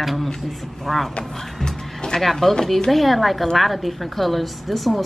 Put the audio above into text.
It's a problem. I got both of these. They had like a lot of different colors. This one was